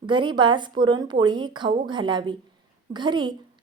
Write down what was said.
गरिबास पुरणपोळी खाऊ घालावी. घरी.